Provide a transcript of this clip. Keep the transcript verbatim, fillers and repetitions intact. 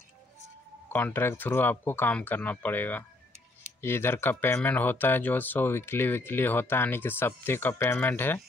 Contract through आपको काम करना पड़ेगा। ये इधर का पेमेंट होता है जो सो वीकली वीकली होता है, यानी कि सप्ताह का पेमेंट है।